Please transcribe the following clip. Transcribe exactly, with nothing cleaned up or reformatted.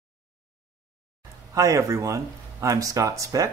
Hi everyone, I'm Scott Speck.